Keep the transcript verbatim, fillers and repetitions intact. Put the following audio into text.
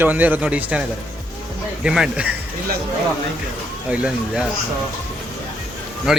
ಒಂದೇ ಇರೋದು ನೋಡಿ, ಇಷ್ಟನೇ ಇದ್ದಾರೆ ಡಿಮ್ಯಾಂಡ್. ಇಲ್ಲ, ಇದೆಯಾ ನೋಡಿ.